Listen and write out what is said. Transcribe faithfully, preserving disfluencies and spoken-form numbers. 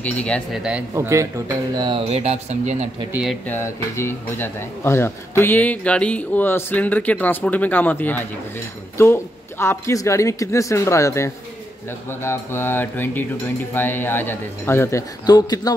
के जी गैस रहता है। Okay. Total weight आप समझिए ना, थर्टी एट के जी हो जाता है। अच्छा, तो ये गाड़ी सिलेंडर के ट्रांसपोर्ट में काम आती है? हाँ जी, बिल्कुल। तो आपकी इस गाड़ी में कितने सिलेंडर आ जाते हैं? लगभग आप twenty two twenty five आ जाते हैं सर। आ जाते हैं। तो कितना?